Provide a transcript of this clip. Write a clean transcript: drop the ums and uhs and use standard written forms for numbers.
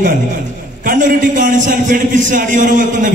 കണ്ണുരുട്ടി കാണിച്ചാൽ പേടിപ്പിച്ച് അടിയോറ വെക്കുന്ന.